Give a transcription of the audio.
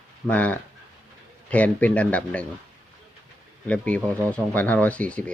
มาแทนเป็นอันดับหนึ่ง และปีพ.ศ. 2541